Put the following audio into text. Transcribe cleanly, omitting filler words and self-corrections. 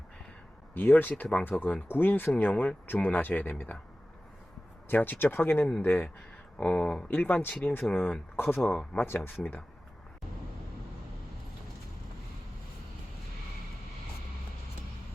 2열 시트 방석은 9인승용을 주문하셔야 됩니다. 제가 직접 확인했는데 일반 7인승은 커서 맞지 않습니다.